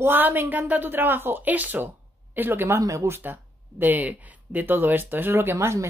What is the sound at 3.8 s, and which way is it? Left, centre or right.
Speech, right.